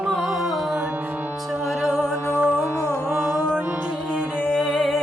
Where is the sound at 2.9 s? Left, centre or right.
Right.